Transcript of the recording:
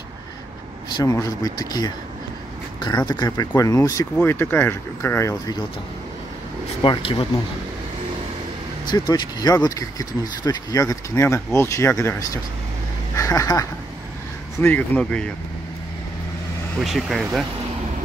Все может быть такие. Кора такая прикольная. Ну, у секвойи такая же кора, я вот видел там. В парке в одном. Цветочки, ягодки какие-то, не цветочки, ягодки. Наверное, волчья ягода растет. Смотри, как много ее. Вообще кайф, да?